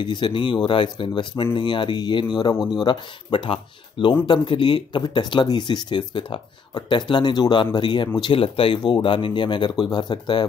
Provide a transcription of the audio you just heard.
तेज़ी से नहीं हो रहा, इसमें इन्वेस्टमेंट नहीं आ रही, ये नहीं हो रहा, वो नहीं हो रहा। बट हाँ, लॉन्ग टर्म के लिए कभी टेस्ला भी इसी स्टेज पे था और टेस्ला ने जो उड़ान भरी है, मुझे लगता है वो उड़ान इंडिया में अगर कोई भर सकता है।